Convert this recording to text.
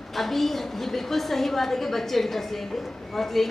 अभी ये बिल्कुल सही बात है कि बच्चे इंटरेस्ट लेंगे, बहुत लेंगे।